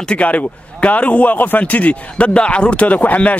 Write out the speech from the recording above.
Gaarigu waa qof hantidii dad baa carruurtooda ku xamaash.